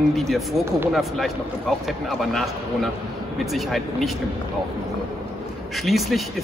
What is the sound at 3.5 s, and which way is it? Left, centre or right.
Speech, centre.